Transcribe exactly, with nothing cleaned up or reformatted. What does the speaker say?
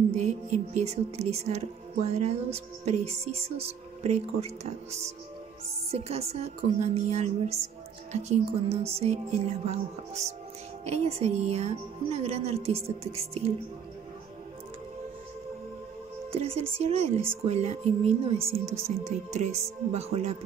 Empieza a utilizar cuadrados precisos precortados. Se casa con Anni Albers, a quien conoce en la Bauhaus. Ella sería una gran artista textil. Tras el cierre de la escuela en mil novecientos treinta y tres, bajo la